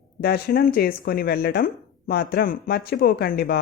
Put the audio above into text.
దర్శనం చేసుకొని వెళ్ళడం మాత్రం మర్చిపోకండి.